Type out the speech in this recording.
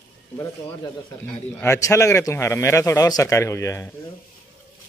मेरा तो और ज्यादा सरकारी। अच्छा लग रहा है तुम्हारा, मेरा थोड़ा और सरकारी हो गया है।